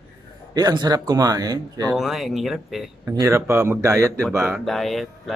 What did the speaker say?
Eh, ang sarap kumain. Oo nga, eh, ang hirap eh. Ang hirap pa mag-diet, di ba? Mag-diet.